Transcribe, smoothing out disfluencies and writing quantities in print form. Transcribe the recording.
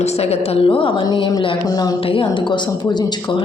వస్తాయి కదా తలలో, అవన్నీ ఏం లేకుండా ఉంటాయి. అందుకోసం పూజించుకోవాలి.